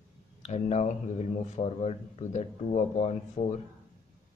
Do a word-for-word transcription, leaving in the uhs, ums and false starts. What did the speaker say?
And now we will move forward to the two upon four.